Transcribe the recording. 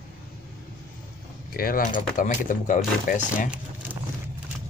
Oke, langkah pertama kita buka dulu PS-nya.